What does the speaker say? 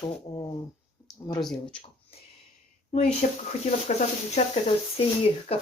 У морозилочку. Ну і ще б хотіла б казати, дівчатка, за цієї.